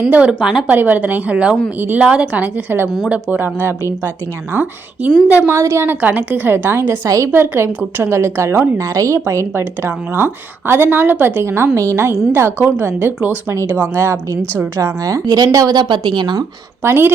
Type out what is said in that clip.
எந்த ஒரு பண பரிவர்த்தனைகளும் இல்லாத கணக்குகளை மூட போகிறாங்க அப்படின்னு பார்த்தீங்கன்னா, இந்த மாதிரியான கணக்குகள் தான் இந்த சைபர் கிரைம் குற்றங்களுக்கெல்லாம் நிறைய பயன்படுத்துகிறாங்களாம். அதனால் பார்த்தீங்கன்னா மெயினாக இந்த அக்கௌண்ட் வந்து க்ளோஸ் பண்ணிடுவாங்க அப்படின்னு சொல்கிறாங்க. இரண்டாவதாக பார்த்தீங்கன்னா,